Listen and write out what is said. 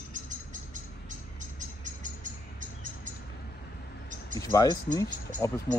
Ich weiß nicht, ob es